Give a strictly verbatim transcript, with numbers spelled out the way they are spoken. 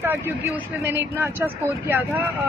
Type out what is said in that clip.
था क्योंकि उसमें मैंने इतना अच्छा स्कोर किया था।